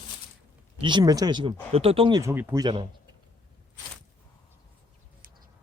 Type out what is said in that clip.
20 몇 장이 지금. 떡잎 저기 보이잖아요.